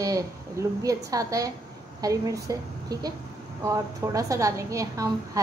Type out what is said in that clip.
Look भी अच्छा आता है हरी मिर्च से, ठीक है। और थोड़ा सा डालेंगे हम।